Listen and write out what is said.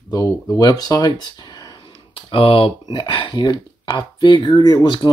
the websites. You know, I figured it was going